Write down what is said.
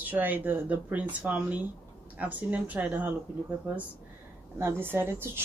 Try the Prince family. I've seen them try the jalapeno peppers, and I've decided to